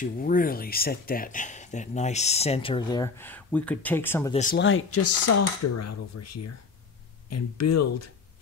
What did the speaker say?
To really set that nice center there, we could take some of this light just softer out over here and build.